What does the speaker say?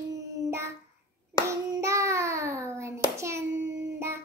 Vrindavan Chanda.